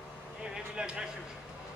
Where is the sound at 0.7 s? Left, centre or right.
Centre.